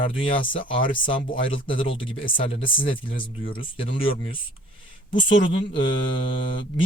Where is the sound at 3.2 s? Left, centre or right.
Left.